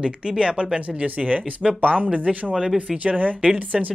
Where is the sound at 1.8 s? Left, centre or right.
Right.